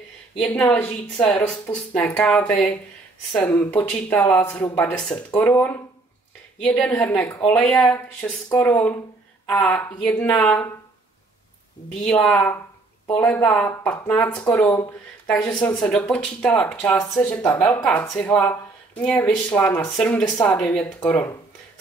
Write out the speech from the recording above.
Jedna lžíce rozpustné kávy jsem počítala zhruba 10 korun, jeden hrnek oleje 6 korun a jedna bílá poleva 15 korun, takže jsem se dopočítala k částce, že ta velká cihla mě vyšla na 79 korun.